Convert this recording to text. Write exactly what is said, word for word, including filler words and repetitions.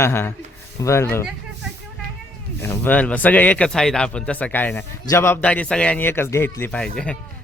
हां, बर बर बर बर सगळे एकच आहेत आपण, तसं काय नाही. जबाबदारी सगळ्यांनी एकच घेतली पाहिजे.